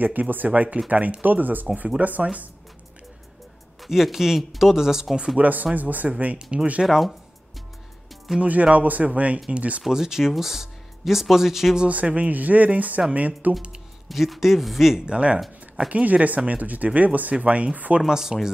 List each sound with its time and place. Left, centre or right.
0.0 s speech: right
3.8 s speech: centre
5.4 s speech: right
6.0 s speech: right
6.8 s speech: centre
8.4 s speech: right
9.8 s speech: centre
11.8 s speech: right
14.0 s speech: centre
15.0 s speech: right
15.4 s speech: centre
15.9 s speech: right
18.0 s speech: centre